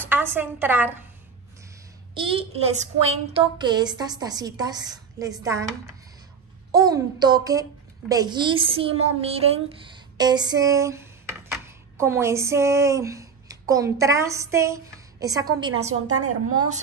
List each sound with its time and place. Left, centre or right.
0.0 s a woman's voice: centre
2.1 s a woman's voice: centre
16.1 s a woman's voice: right